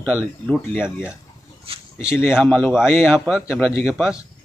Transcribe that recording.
लूट लिया गया। इसीलिए हम लोग आए यहाँ पर चमराज जी के पास।